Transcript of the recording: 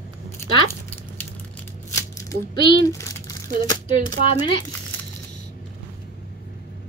Guys, we've been through the 5 minutes.